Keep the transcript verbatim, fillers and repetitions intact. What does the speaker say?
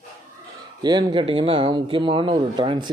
ஏன்னு கேட்டிங்கன்னா, முக்கியமான ஒரு டிரான்சிட்.